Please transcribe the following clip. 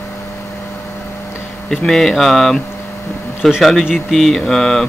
इसमें सोशियोलॉजी थी।